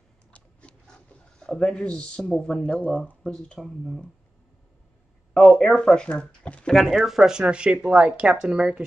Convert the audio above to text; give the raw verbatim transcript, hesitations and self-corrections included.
Avengers Assemble Vanilla. What is it talking about? Oh, air freshener. I got an air freshener shaped like Captain America's.